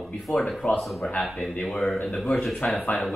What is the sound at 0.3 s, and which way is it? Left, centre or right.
Speech, centre.